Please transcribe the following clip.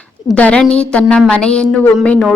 ಧರಣಿ ತನ್ನ ಮನೆಯನ್ನು ಒಮ್ಮೆ.